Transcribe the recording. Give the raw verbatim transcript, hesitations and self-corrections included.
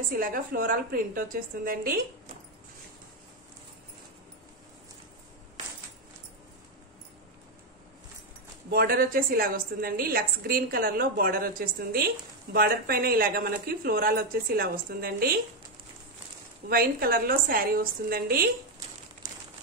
ఇలాగా floral print వచ్చేస్తుందండి. Border వచ్చేసి ఇలాగ వస్తుందండి. Lux green colour లో బార్డర్ వచ్చేస్తుంది. బార్డర్ పైన ఇలాగ మనకి ఫ్లోరల్ వచ్చేసి ఇలా వస్తుందండి. వైన్ కలర్ లో శారీ వస్తుందండి.